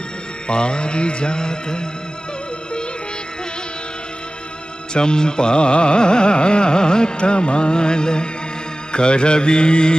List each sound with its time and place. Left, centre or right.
0.5 s carnatic music: left
4.9 s carnatic music: left